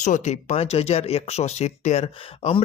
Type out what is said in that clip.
થી 5170.